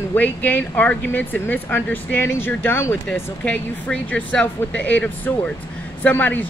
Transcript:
Weight gain, arguments, and misunderstandings. You're done with this, okay? You freed yourself with the Eight of Swords. Somebody's